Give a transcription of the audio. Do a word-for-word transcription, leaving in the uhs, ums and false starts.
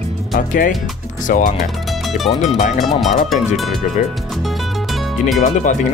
Okay, so வாங்க, இப்போ வந்து பயங்கரமாக மழை பெஞ்சிட்டு இருக்குது. இன்றைக்கி வந்து பார்த்தீங்கன்னா.